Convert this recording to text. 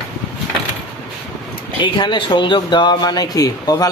এইখানে সংযোগ দেওয়া মানে কি? ওভার।